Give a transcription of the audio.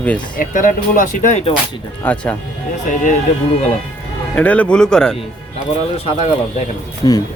Piece. একতারাগুলো 80টা, এটাও 80টা। আচ্ছা। ঠিক আছে, এই যে এটা ব্লু কালার। এটা হলো ব্লু কালার। তারপর হলো সাদা কালার, দেখেন।